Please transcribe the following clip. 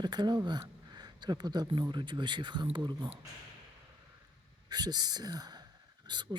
Merkelowa, która podobno urodziła się w Hamburgu. Wszyscy służą.